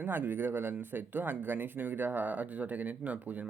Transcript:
ಹಾಗೆ ವಿಗ್ರಹಗಳನ್ನು ಸಹ ಇತ್ತು. ಹಾಗೆ ಗಣೇಶನ ವಿಗ್ರಹ ಅದ್ರ ಜೊತೆಗೆ ನಿಂತು ನಾವು ಪೂಜೆ.